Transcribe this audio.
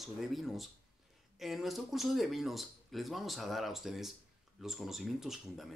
De vinos. En nuestro curso de vinos les vamos a dar a ustedes los conocimientos fundamentales.